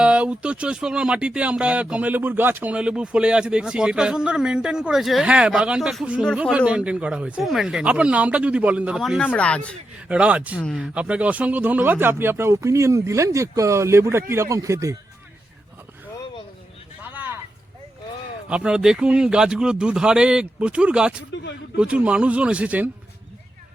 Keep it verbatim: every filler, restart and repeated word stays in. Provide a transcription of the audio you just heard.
উত্তর চব্বিশ পরগনার মাটিতে আমরা কমলালেবুর গাছ, কমলালেবু ফলে আছে দেখছি। এটা কত সুন্দর মেনটেন করেছে। হ্যাঁ, বাগানটা খুব সুন্দরভাবে মেনটেন করা হয়েছে। খুব মেনটেন। আপনার নামটা যদি বলেন দাদা। আমার নাম রাজ। রাজ, আপনাকে অসংখ্য ধন্যবাদ যে আপনি আপনার ওপিনিয়ন দিলেন যে আহ, লেবুটা কিরকম খেতে। আপনারা দেখুন গাছগুলো দুধারে প্রচুর গাছ, প্রচুর মানুষজন এসেছেন।